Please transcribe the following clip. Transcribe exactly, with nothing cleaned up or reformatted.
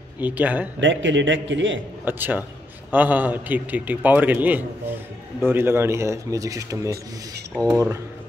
ये क्या है? डेक के लिए, डेक के लिए। अच्छा हाँ हाँ हाँ, ठीक ठीक ठीक, पावर के लिए डोरी लगानी है म्यूजिक सिस्टम में। और।